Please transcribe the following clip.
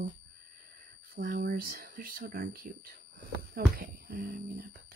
Flowers. They're so darn cute. Okay, I'm gonna put